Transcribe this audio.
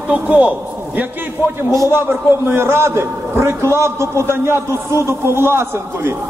Протокол, який потім голова Верховної Ради приклав до подання до суду по Власенкові.